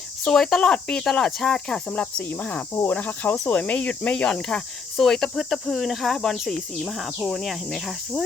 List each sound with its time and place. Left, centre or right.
0.3 s cricket: centre
2.0 s cricket: left; by 7.1 s centre
7.2 s speech: centre